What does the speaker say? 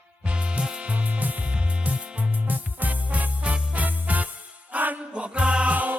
อันพวกเรา